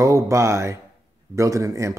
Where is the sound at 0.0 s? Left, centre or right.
Right.